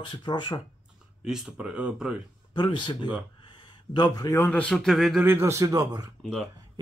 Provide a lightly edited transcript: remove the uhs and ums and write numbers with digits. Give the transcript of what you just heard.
Si prošao? Isto prvi. Prvi si bio? Da. Dobro, i onda su te videli da si dobar. Da.